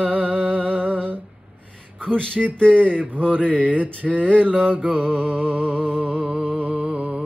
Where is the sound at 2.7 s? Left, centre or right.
Right.